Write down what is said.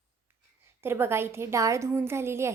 तर बघा, इथे डाळ धुवून झालेली आहे.